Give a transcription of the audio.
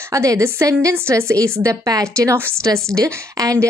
അതായത് sentence stress is the pattern of stressed and